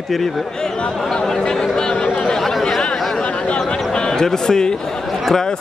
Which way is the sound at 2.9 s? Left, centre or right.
Centre.